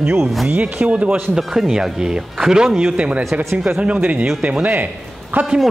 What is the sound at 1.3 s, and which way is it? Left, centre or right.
Speech, centre.